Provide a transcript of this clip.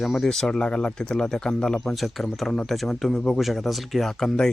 त्याच्यामध्ये सड लागायला लागते त्याला, त्या कंदाला पण शेतकरी मित्रांनो. त्याच्यामध्ये तुम्ही बघू शकत असाल की हा कंदा आहे.